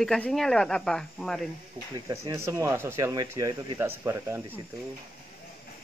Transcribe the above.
Publikasinya lewat apa kemarin? Publikasinya semua sosial media itu kita sebarkan di situ.